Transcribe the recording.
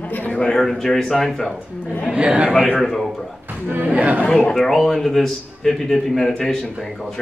Anybody heard of Jerry Seinfeld? Yeah. Anybody heard of Oprah? Yeah. Cool. They're all into this hippy-dippy meditation thing called